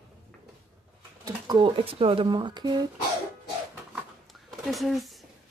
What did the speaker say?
To go explore the market. This is